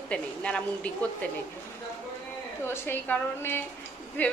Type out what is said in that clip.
নেই, নাড়ামুন্ডি করতে নেই। তো সেই কারণে।